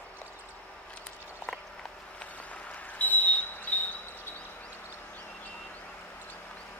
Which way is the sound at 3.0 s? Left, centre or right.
Left.